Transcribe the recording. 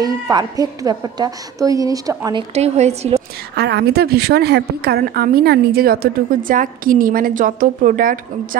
Perfect ব্যাপারটা, তো ওই জিনিসটা অনেকটাই হয়েছিল। আর আমি তো ভীষণ হ্যাপি, কারণ আমি না নিজে যতটুকু যা কিনি, মানে যত প্রোডাক্ট যা।